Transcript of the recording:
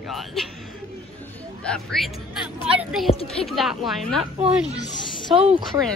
God. That breathe. Why did they have to pick that line? That line was so cringe.